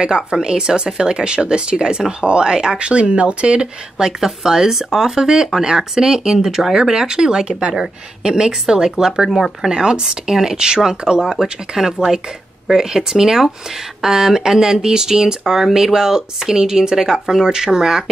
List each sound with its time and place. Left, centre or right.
0.0 s speech: right
4.2 s speech: centre
9.7 s speech: centre